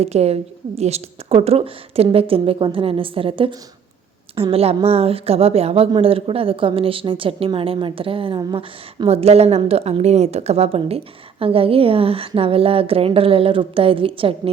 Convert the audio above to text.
ಅದಕ್ಕೆ ಎಷ್ಟು ಕೊಟ್ಟರು ತಿನ್ಬೇಕು ತಿನ್ನಬೇಕು ಅಂತಲೇ ಅನ್ನಿಸ್ತಾ ಇರುತ್ತೆ. ಆಮೇಲೆ ಅಮ್ಮ ಕಬಾಬ್ ಯಾವಾಗ ಮಾಡಿದ್ರು ಕೂಡ ಅದಕ್ಕೆ ಕಾಂಬಿನೇಷನಾಗಿ ಚಟ್ನಿ ಮಾಡೇ ಮಾಡ್ತಾರೆ. ನಮ್ಮಮ್ಮ ಮೊದಲೆಲ್ಲ ನಮ್ಮದು ಅಂಗಡಿನೇ ಇತ್ತು, ಕಬಾಬ್ ಅಂಗಡಿ. ಹಾಗಾಗಿ ನಾವೆಲ್ಲ ಗ್ರೈಂಡ್ರಲ್ಲೆಲ್ಲ ರುಬ್ತಾಯಿದ್ವಿ ಚಟ್ನಿ.